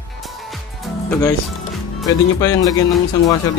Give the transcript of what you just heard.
Ito guys, pwede nyo pa yung lagyan ng isang washer.